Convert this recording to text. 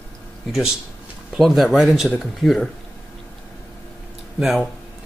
You just plug that right into the computer. Now,